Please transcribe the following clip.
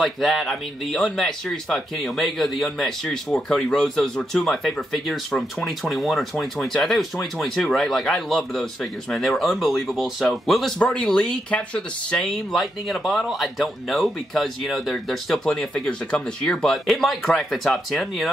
Like that. I mean, the Unmatched Series 5 Kenny Omega, the Unmatched Series 4 Cody Rhodes, those were two of my favorite figures from 2021 or 2022. I think it was 2022, right? Like, I loved those figures, man. They were unbelievable. So, will this Brodie Lee capture the same lightning in a bottle? I don't know because, you know, there's still plenty of figures to come this year, but it might crack the top 10, you know?